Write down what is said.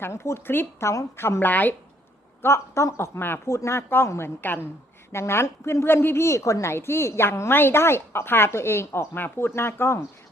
ทั้งพูดคลิปทั้งทำไลฟ์ ก็ต้องออกมาพูดหน้ากล้องเหมือนกัน ดังนั้นเพื่อนๆพี่ๆคนไหนที่ยังไม่ได้พาตัวเองออกมาพูดหน้ากล้อง